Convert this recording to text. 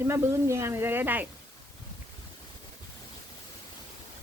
มาบืนแยงนี่ได้